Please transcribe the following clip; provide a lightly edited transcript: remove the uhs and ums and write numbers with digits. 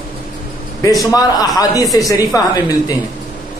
बेशुमार अहादीस शरीफा हमें मिलते हैं।